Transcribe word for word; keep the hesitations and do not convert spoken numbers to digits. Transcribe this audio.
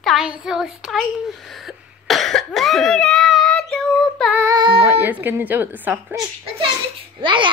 Dinosaur style. What you're going to do with the sock?